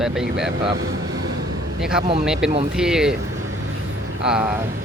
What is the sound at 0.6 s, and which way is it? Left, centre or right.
Speech, centre.